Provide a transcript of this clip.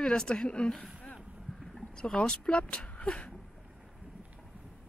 Wie das da hinten so rausploppt.